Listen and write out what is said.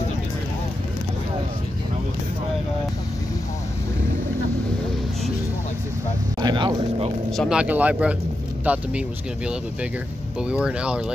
5 hours, bro. So I'm not gonna lie, bro. Thought the meet was gonna be a little bit bigger, but we were an hour late.